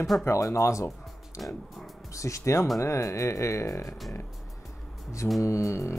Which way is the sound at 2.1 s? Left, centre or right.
Left.